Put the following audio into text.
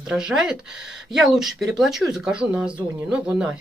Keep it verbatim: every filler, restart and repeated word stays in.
Раздражает. Я лучше переплачу и закажу на Озоне. Ну его нафиг.